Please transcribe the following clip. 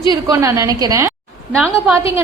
இருக்கும்னு நான் நினைக்கிறேன். நாங்கள் பார்த்தீங்கன்னா.